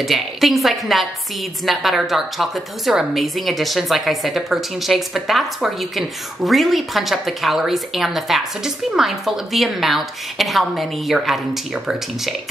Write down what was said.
day. Things like nuts, seeds, nut butter, dark chocolate, those are amazing additions, like I said, to protein shakes, but that's where you can really punch up the calories and the fat. So just be mindful of the amount and how many you're adding to your protein shake.